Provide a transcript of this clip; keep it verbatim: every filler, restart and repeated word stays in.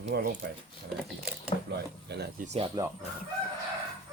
นัวลงไปขณะที่เรียบร้อยขณะที่แซ่บแล้วนะครับ